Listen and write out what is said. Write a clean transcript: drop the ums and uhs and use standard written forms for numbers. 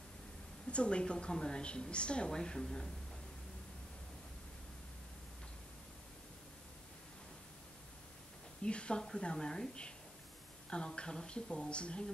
It's a lethal combination. You stay away from her. You fuck with our marriage, and I'll cut off your balls and hang them.